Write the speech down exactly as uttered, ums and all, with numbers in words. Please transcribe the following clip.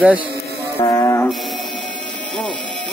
Guys.